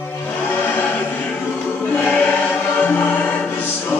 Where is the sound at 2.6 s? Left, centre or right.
Left.